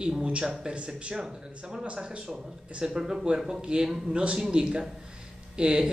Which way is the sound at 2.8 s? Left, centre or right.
Centre.